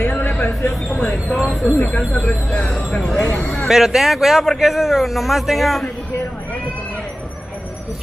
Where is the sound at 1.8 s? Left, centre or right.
Left.